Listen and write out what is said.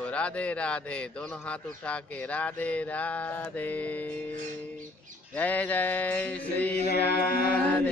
राधे राधे, दोनों हाथ उठा के राधे राधे, जय जय श्री राधे।